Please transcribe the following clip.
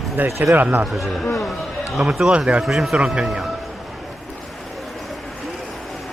근데 제대로 안 나왔어 지금. 너무 뜨거워서 내가 조심스러운 편이야.